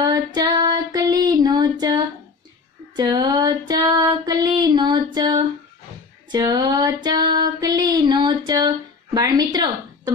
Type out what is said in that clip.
ચકલીનો ચ, ચ ચકલીનો ચ, ચ ચકલીનો ચ. બાળમિત્રો.